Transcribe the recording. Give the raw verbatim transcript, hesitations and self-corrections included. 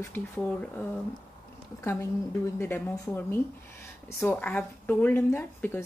For um, coming, doing the demo for me. So I have told him that because.